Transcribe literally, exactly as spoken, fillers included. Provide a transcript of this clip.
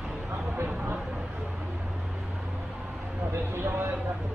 No, de hecho ya voy a dejar.